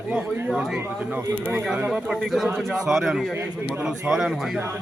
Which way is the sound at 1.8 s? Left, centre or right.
Centre.